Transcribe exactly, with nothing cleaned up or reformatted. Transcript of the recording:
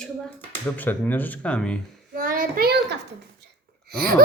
Chyba. Do przedniej nożyczkami. No ale pająka wtedy. O.